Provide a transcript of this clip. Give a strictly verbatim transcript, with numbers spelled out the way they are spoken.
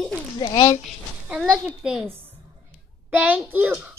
Bed. And look at this. Thank you.